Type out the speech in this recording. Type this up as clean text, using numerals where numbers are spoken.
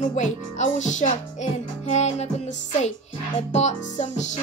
Away. I was shocked and had nothing to say. I bought some shoes.